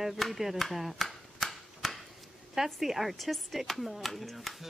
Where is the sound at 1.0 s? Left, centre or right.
Centre.